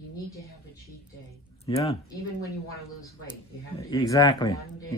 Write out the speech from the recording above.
You need to have a cheat day. Yeah. Even when you want to lose weight, you have to have Exactly. one day.